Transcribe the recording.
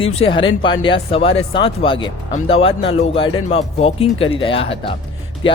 દિવસે હરેન પાંડ્યા સવારે 7 વાગે અમદાવાદના લો ગાર્ડનમાં વોકિંગ કરી રહ્યા હતા.